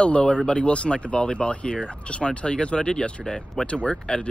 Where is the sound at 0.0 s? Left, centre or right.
Left.